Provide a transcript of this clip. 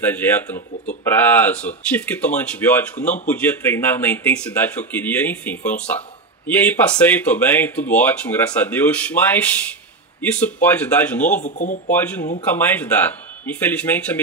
Da dieta no curto prazo, tive que tomar antibiótico, não podia treinar na intensidade que eu queria, enfim, foi um saco. E aí passei, tô bem, tudo ótimo, graças a Deus, mas isso pode dar de novo, como pode nunca mais dar. Infelizmente, a